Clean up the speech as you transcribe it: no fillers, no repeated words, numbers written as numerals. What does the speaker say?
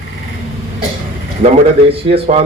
നമ്മുടെ ദേശീയ സ്വാതന്ത്ര്യ.